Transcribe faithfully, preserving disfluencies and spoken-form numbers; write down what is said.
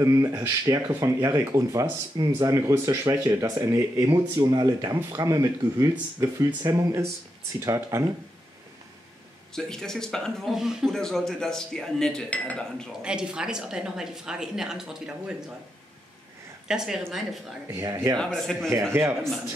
Stärke von Erik und was seine größte Schwäche? Dass er eine emotionale Dampframme mit Gefühls- Gefühlshemmung ist? Zitat Anne. Soll ich das jetzt beantworten oder sollte das die Annette beantworten? Äh, die Frage ist, ob er nochmal die Frage in der Antwort wiederholen soll. Das wäre meine Frage. Herr Herbst, Ja, aber das hätte man Herr Herbst.